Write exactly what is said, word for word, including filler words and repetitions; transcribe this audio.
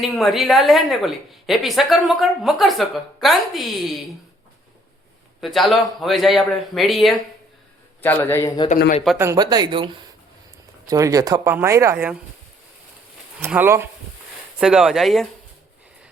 ટ્રેન્ડિંગમાં reel હાલે હે ને કોલી, હેપી સકર મકર મકર સકર ક્રાંતિ. તો ચાલો, હવે જઈએ આપણે મેળીએ. ચાલો જઈએ. જો તમને મારી પતંગ બતાવી દઉં. જોઈ લ્યો, થપ્પા માર્યા છે. હાલો, સગાવા જઈએ.